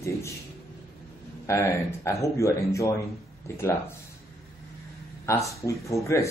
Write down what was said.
Teach, and I hope you are enjoying the class. As we progress.